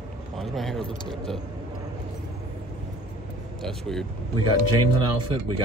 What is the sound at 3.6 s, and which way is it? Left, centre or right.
Speech, centre.